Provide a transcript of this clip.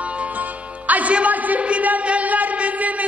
Açıp açıp giden eller bizim.